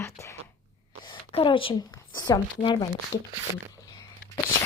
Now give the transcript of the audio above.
Короче, все, нормально, кеттік.